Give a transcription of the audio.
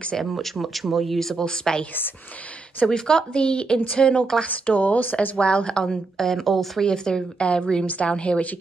It a much, much more usable space. So we've got the internal glass doors as well on all three of the rooms down here, which